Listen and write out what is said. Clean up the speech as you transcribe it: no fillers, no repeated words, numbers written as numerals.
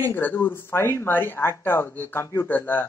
ஒரு ஃபைல் மாதிரி ஆக்ட் ஆகுது கம்ப்யூட்டர்ல.